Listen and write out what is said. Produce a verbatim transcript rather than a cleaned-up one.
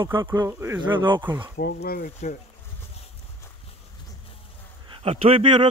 Kako izgleda okolo. Pogledajte. A tu je bio.